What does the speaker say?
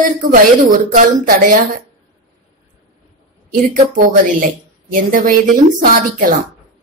வயது ஒரு காலும் தடையாக இருக்கப் போவதில்லை. எந்த வயதிலும் சாதிக்கலாம்.